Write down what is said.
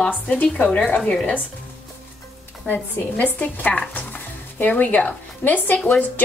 Lost the decoder. Oh, here it is. Let's see. Mystic Cat. Here we go. Mystic was